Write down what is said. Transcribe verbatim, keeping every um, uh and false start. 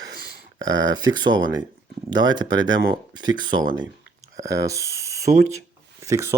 Е, фіксований. Давайте перейдемо фіксований. Е, суть фіксований.